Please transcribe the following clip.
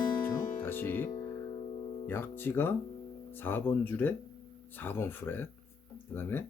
그렇죠? 다시 약지가 4번 줄에 4번 프렛, 그 다음에